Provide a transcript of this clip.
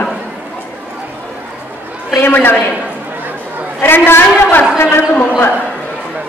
പ്രിയമുള്ളവരെ, 2000 വർഷങ്ങൾക്ക് മുമ്പ്.